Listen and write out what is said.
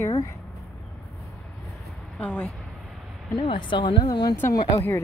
Here. Oh wait, I know I saw another one somewhere. Oh, here it